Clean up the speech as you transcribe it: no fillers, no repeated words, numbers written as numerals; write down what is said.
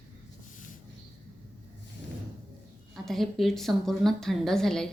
आता हे पीठ संपूर्ण थंड झालं आहे.